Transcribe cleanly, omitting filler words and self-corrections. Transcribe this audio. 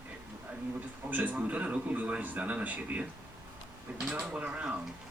Przez półtora roku byłaś zdana na siebie?